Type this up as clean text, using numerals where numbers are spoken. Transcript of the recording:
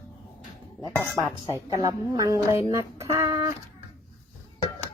แล้วก็ปาดใส่กะละมังเลยนะคะ